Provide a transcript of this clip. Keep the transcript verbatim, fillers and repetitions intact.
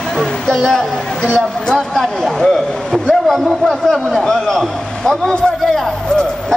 这来这来不要打的呀，来我们过帅不呢？我们过这呀。